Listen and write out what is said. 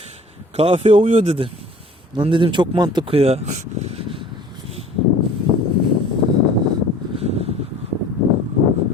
Kafiye uyuyor dedi. Lan dedim çok mantıklı ya.